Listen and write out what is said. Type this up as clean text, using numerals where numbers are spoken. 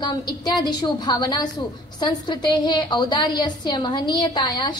इत्यादिषु भावनासु संस्कृतेः औदार्यस्य महनीयतायाश्च।